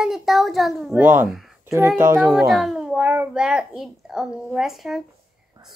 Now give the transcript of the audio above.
20,000 Won. 20,000 won. Were well eat a restaurant.